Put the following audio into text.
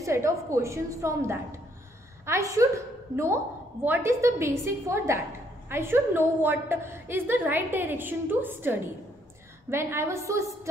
Set of questions from that. I should know what is the basic for that. I should know what is the right direction to study. When I was so